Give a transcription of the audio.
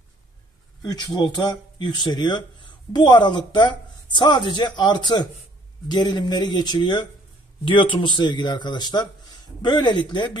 3 volta yükseliyor. Bu aralıkta sadece artı gerilimleri geçiriyor diyotumuz sevgili arkadaşlar. Böylelikle.